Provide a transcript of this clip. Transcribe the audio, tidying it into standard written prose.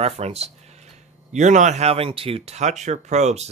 Reference, you're not having to touch your probes.